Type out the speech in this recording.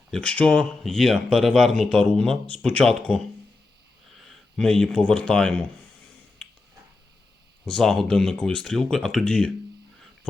Якщо є перевернута руна, спочатку ми її повертаємо за годинниковою стрілкою, а тоді